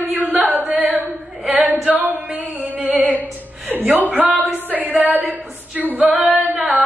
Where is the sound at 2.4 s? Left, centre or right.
Right.